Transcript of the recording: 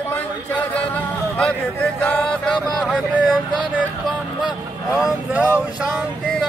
पंचजना अतिथिजातमतिथिजनित्वम् ॐ द्यौ शान्ति।